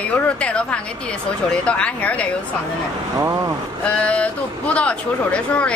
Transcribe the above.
有时候带着饭给地里收秋的，到俺乡该有上人了。哦。都不到秋收的时候。